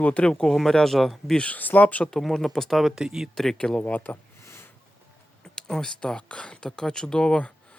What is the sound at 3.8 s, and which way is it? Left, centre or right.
Speech, left.